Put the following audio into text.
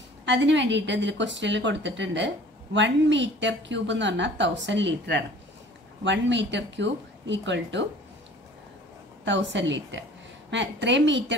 അതിന് വേണ്ടിയിട്ട് ഇതിൽ ക്വസ്റ്റ്യനിൽ കൊടുത്തിട്ടുണ്ട് 1 മീറ്റർ ക്യൂബ് എന്ന് പറഞ്ഞാൽ 1000 ലിറ്റർ ആണ്. 1 metre cube equal to 1000 litre. ഇത്രയും മീറ്റർ.